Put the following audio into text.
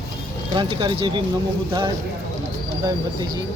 क्रांतिकारी जय भीम, नमो बुद्धाय, वंदामी भंतेजी.